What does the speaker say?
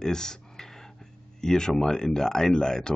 Ist. Hier schon mal in der Einleitung.